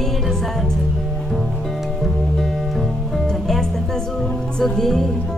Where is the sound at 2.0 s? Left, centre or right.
Centre.